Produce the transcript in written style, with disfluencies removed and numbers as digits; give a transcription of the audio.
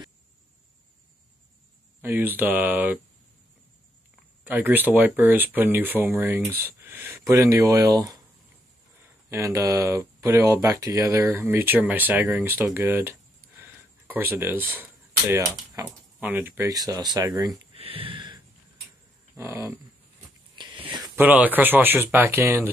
I greased the wipers, put in new foam rings, put in the oil, and put it all back together. Made sure my sag ring is still good. Of course it is. So yeah, Honedge brakes sag ring. Put all the crush washers back in, the